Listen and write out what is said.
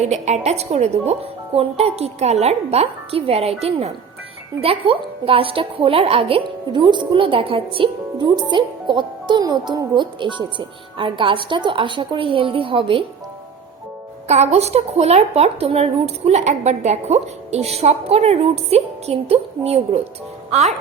Attach করে দেবো কোনটা কি কালার বা কি ভ্যারাইটির নাম। দেখো, গাছটা খোলার আগে রুটসগুলো দেখাচ্ছি, রুটসের কত নতুন গ্রোথ এসেছে। আর গাছটা তো আশা করি হেলদি হবেই। কাগজটা খোলার পর তোমরা রুটসগুলো একবার দেখো, এই সব কটা রুটসই কিন্তু নিউ গ্রোথ। আর